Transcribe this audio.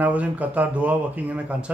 I was in Qatar, Doha, working in a consultancy.